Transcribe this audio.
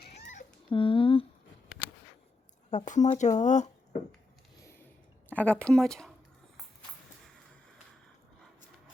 아가 품어줘. 아가 품어줘.